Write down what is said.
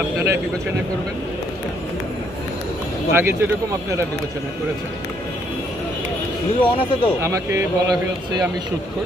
আপনারাই বিবেচনা করবেন, আগে যেরকম আপনারা বিবেচনা করেছেন। অন আছে তো। আমাকে বলা হয়েছে আমি সুদখোর।